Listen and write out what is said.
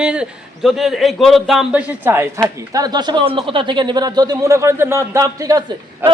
যদি এই গরুর দাম বেশি চাই থাকি তাহলে দর্শক অন্য কোথা থেকে নেবেন, আর যদি মনে করেন যে না দাম ঠিক আছে।